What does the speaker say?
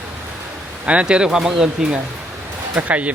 อันนั้นเจอด้วยความบังเอิญจริงอะ ถ้าใครจะ